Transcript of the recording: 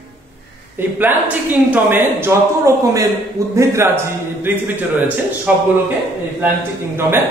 এই প্ল্যান্টি কিংডমে যত রকমের উদ্ভিদ রাজি এই পৃথিবীতে রয়েছে সবগুলোকে এই প্ল্যান্টি কিংডমে।